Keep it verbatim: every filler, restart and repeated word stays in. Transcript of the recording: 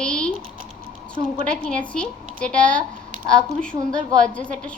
এই ঝুমকোটা কিনেছি, যেটা খুবই সুন্দর গর্জিয়াস একটা।